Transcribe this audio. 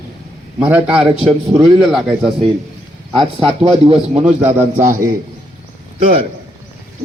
मराठा आरक्षण सुरळीला लागायचं असेल, आज सातवा दिवस मनोज दादांचा आहे, तर.